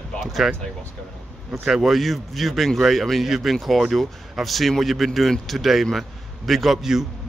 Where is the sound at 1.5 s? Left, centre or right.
Centre.